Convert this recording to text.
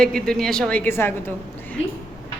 কি দুনিয়া সবাইকে স্বাগত।